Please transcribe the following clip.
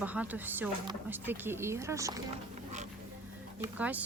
Багато всього. Ось такі іграшки. Якась.